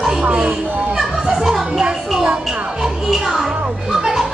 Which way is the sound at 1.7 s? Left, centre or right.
Centre.